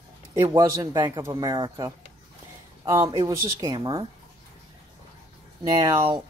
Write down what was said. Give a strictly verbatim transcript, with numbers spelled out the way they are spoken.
It wasn't Bank of America. Um, it was a scammer. Now,